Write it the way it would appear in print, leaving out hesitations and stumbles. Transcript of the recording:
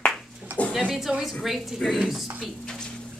Debbie, it's always great to hear you speak.